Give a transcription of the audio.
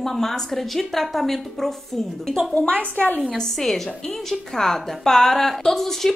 Uma máscara de tratamento profundo. Então, por mais que a linha seja indicada para todos os tipos